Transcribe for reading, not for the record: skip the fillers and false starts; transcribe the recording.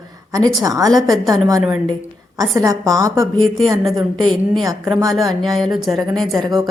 అని చాలా పెద్ద అనుమానం అండి. అసలు ఆ పాప భీతి అన్నది ఉంటే ఎన్ని అక్రమాలు అన్యాయాలు జరగనే జరగవు.